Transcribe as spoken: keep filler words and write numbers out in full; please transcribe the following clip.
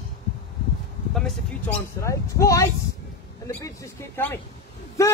Done this a few times today. Twice! And the bids just keep coming.